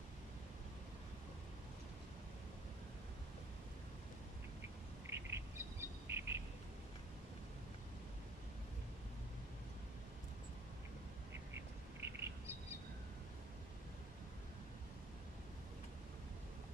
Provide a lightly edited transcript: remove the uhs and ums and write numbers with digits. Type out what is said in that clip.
(no speech)